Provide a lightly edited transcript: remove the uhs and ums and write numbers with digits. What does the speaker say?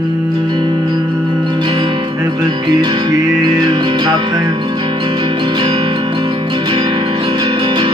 Never did give nothing.